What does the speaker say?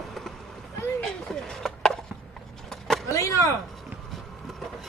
Alina!